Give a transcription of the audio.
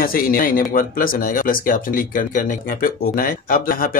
से इन्हें के बाद प्लस बनाएगा, प्लस के ऑप्शन क्लिक करने यहाँ पे ओपन है। अब यहाँ पे।